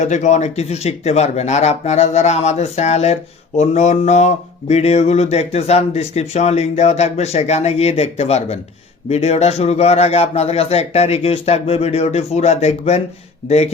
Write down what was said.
থেকে অনেক কিছু শিখতে পারবেন। আর আপনারা যারা আমাদের চ্যানেলের অন্য অন্য ভিডিওগুলো দেখতে চান, ডিসক্রিপশনে লিঙ্ক দেওয়া থাকবে, সেখানে গিয়ে দেখতে পারবেন। ভিডিওটা শুরু করার আগে আপনাদের কাছে একটা রিকোয়েস্ট থাকবে, ভিডিওটি পুরো দেখবেন, দেখে।